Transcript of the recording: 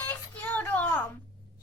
İstiyorum.